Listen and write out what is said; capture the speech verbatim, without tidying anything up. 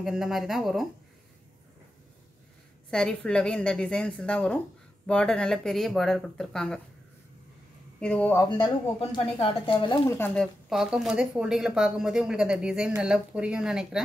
இந்த மாதிரி தான் வரும். சாரீ ஃபுல்லாகவே இந்த டிசைன்ஸ் தான் வரும். பார்டர் நல்ல பெரிய பார்டர் கொடுத்துருக்காங்க. இது அந்த அளவுக்கு ஓப்பன் பண்ணி காட்ட தேவையில்ல. உங்களுக்கு அந்த பார்க்கும்போதே, ஃபோல்டிங்கில் பார்க்கும்போதே உங்களுக்கு அந்த டிசைன் நல்லா புரியும்னு நினைக்கிறேன்.